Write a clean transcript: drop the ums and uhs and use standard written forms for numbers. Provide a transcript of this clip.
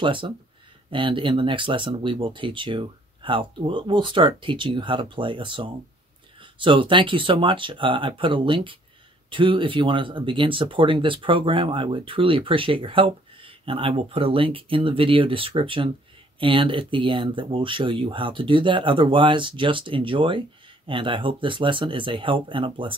Lesson. And in the next lesson, we will teach you how, we'll start teaching you how to play a song. So thank you so much. I put a link to, if you want to begin supporting this program, I would truly appreciate your help. And I will put a link in the video description and at the end that will show you how to do that. Otherwise, just enjoy. And I hope this lesson is a help and a blessing.